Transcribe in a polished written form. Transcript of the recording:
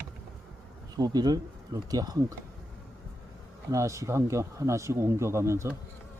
소비를 이렇게 하나씩 하나씩 옮겨가면서.